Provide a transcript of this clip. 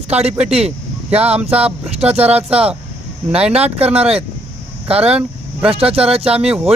काडीपेटी ह्या आमचा भ्रष्टाचाराचा नायनाट करणार आहेत, कारण भ्रष्टाचाराची आम्ही होळी.